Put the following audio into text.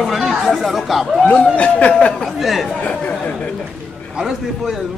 Class I don't come. No, no. I don't stay 4 years.